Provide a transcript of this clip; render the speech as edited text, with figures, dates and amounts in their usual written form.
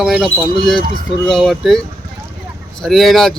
పనులు చేపిస్తున్నారు కాబట్టి సరి అయిన.